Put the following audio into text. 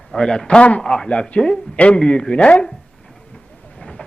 Öyle tam ahlakçı, en büyük hüner.